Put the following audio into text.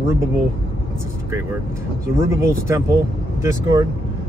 Zerubbabel, that's a great word. Zerubbabel's Temple Discord.